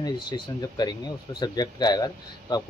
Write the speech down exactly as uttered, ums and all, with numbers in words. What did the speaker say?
Registration जब करेंगे उस पर सब्जेक्ट का आएगा तो आपको।